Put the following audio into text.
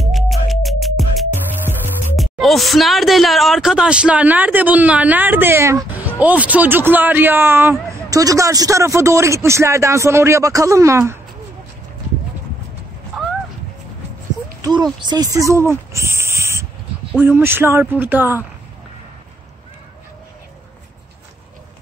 Of neredeler arkadaşlar? Nerede bunlar? Nerede? Of çocuklar ya. Çocuklar şu tarafa doğru gitmişlerden sonra oraya bakalım mı? Durun, sessiz olun. Sus. Uyumuşlar burada.